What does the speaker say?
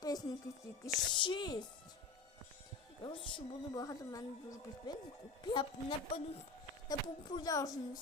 Підписників тільки 6. Я хочу, щоб було багато в мене дуже підписників. Я не популярний.